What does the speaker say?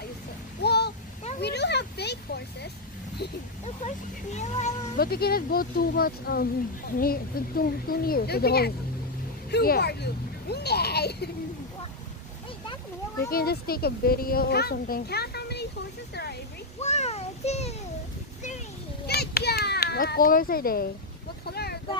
Well, we do have fake horses. The horse real. But you cannot go too much near, too near to the horse. Who are you? Nay. Wait, that's real. You can just take a video or something. Count how many horses there are, Avery. 1, 2, 3. Good job. What colors are they? What color are they?